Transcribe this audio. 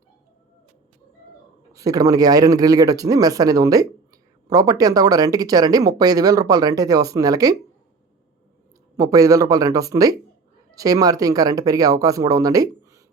So ఇక్కడ మనకి iron grill gate వచ్చింది, మెస్ అనేది ఉంది. ప్రాపర్టీ అంతా కూడా రెంట్కి ఇచ్చారండి. 35,000 రూపాయలు రెంట్ అయితే వస్తుంది నెలకి. 35,000 రూపాయలు రెంట్ వస్తుంది. చేయి మారితే ఇంకా రెంట్ పెరిగే అవకాశం కూడా ఉందండి.